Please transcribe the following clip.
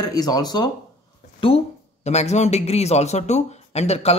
Is also 2, the maximum degree is also 2, and the color.